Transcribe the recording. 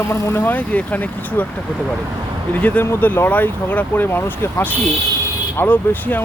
আমার মনে হয় যে এখানে কিছু একটা হতে পারে। নিজেদের মধ্যে লড়াই ঝগড়া করে মানুষকে হাসিয়ে আরও বেশি।